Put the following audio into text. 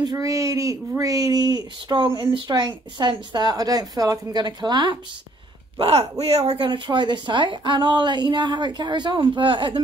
Really, really strong in the strength sense that I don't feel like I'm going to collapse. But we are going to try this out and I'll let you know how it carries on. But at the